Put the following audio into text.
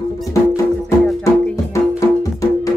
खूबसूरत, जैसा कि आप जानते ही हैं।